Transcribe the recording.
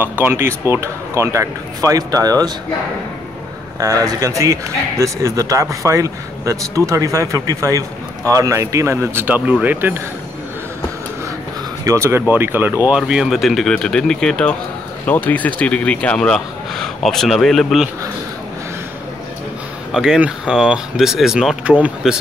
ContiSportContact 5 tires, and as you can see, this is the tire profile. That's 235 55 R19, and it's W rated. You also get body colored ORVM with integrated indicator. No 360-degree camera option available. Again, this is not chrome. This